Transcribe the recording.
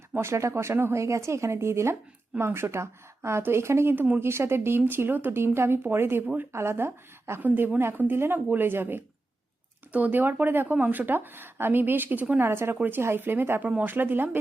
মশলাটা কষানো হয়ে গেছে, এখানে দিয়ে দিলাম মাংসটা। তো এখানে কিন্তু মুরগির সাথে ডিম ছিল, তো ডিমটা আমি পরে দেবো আলাদা, এখন দেবো না, এখন দিলে না গলে যাবে। তো দেওয়ার পরে দেখো মাংসটা আমি বেশ কিছুক্ষণ নাড়াচাড়া করেছি হাই ফ্লেমে, তারপর মশলা দিলাম।